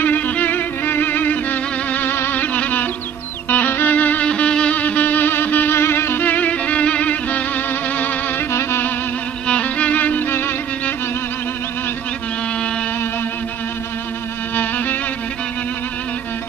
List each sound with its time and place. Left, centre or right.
0.0 s music: left
4.3 s music: centre; by 6.2 s left
6.2 s music: left
8.5 s music: left
9.5 s music: left
14.5 s music: left